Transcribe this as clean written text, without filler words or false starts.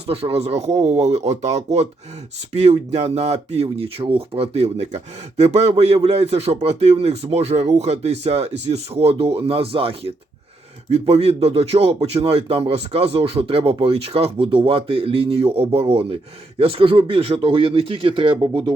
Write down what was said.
Що розраховували отак от з півдня на північ рух противника. Тепер виявляється, що противник зможе рухатися зі сходу на захід. Відповідно до чого починають нам розказувати, що треба по річках будувати лінію оборони. Я скажу більше того, є не тільки треба будувати.